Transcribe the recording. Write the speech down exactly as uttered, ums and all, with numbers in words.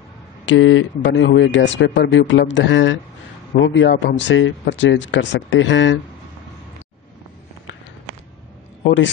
के बने हुए गैस पेपर भी उपलब्ध हैं, वो भी आप हमसे परचेज कर सकते हैं। और इस।